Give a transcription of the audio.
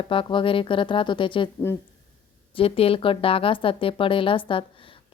स्वयंपाक वगैरे करत राहतो, त्याचे जे तेलकट डाग असतात ते पडेल असतात.